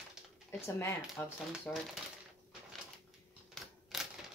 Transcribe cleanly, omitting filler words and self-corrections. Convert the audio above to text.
It's a mat of some sort.